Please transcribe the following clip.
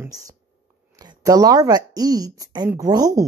The larva eats and grows.